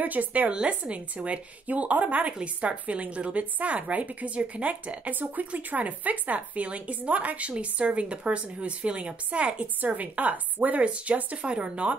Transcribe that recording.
You're just there listening to it, you will automatically start feeling a little bit sad, right? Because you're connected. And so quickly trying to fix that feeling is not actually serving the person who is feeling upset, it's serving us. Whether it's justified or not,